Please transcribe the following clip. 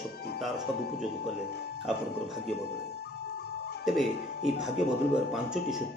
ଶକ୍ତି, ତାର ସଦୁପଯୋଗ କଲେ ଆପଣଙ୍କର ଭାଗ୍ୟ ବଦଳେ। ତେବେ ଏହି ଭାଗ୍ୟ ବଦଳିବାର ପାଞ୍ଚଟି ସୂତ୍ର।